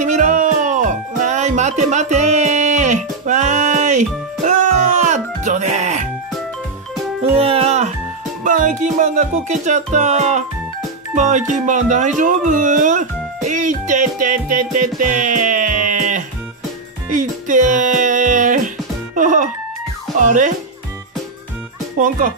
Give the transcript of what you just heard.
みろ。わーい、待て待て。わーい。うわーっとね。うわー、バイキンマンがこけちゃった。バイキンマン大丈夫？いっててててて。いってー。あれ？なんか。